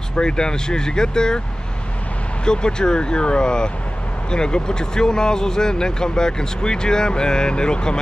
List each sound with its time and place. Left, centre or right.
0.1 s speech: left
2.4 s speech: left